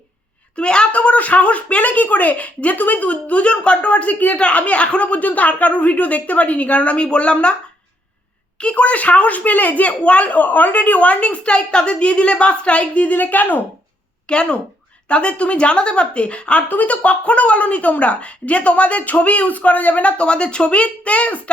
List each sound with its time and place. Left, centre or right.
0.5 s a woman's voice: centre
8.5 s a woman's voice: left
14.3 s a woman's voice: left